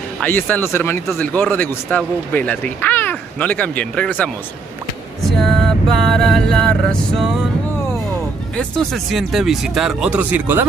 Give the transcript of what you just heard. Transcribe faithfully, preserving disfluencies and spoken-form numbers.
Ahí están los hermanitos del gorro de Gustavo Beladrí. ¡Ah! No le cambien, regresamos. Para la razón. Oh, esto se siente visitar otro circo. Dame